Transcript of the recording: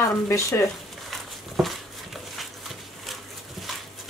Besøg.